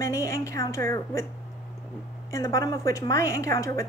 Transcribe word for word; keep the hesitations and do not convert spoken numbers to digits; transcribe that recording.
Many encounter with in the bottom of which my encounter with